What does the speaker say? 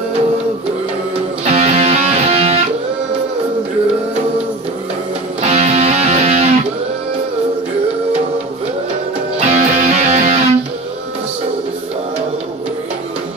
So far away.